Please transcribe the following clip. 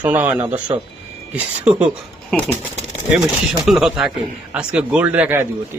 শোনা হয় না দর্শক, কিছু এমনি স্বর্ণ থাকে। আজকে গোল্ড দেখায় দিব।